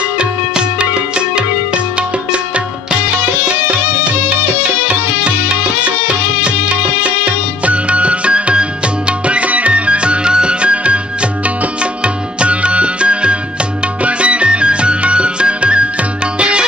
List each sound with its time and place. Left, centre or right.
0.2 s music: right
6.4 s music: right
9.3 s music: right